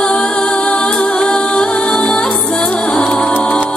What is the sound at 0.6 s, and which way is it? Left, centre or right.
Music, left.